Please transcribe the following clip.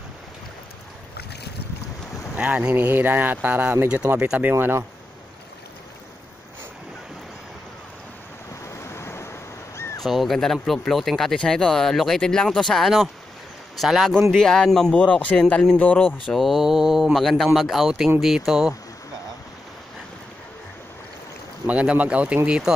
Ayan, hinihila na para medyo tumabi-tabi yung ano. So ganda ng floating cottage na ito. Located lang to sa ano, sa Lagundian, Mamburao, Occidental Mindoro. So magandang mag-outing dito. Magandang mag-outing dito.